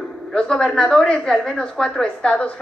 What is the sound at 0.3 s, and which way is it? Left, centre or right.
A woman's voice, centre.